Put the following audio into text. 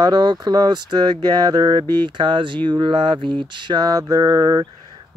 Cuddle close together because you love each other.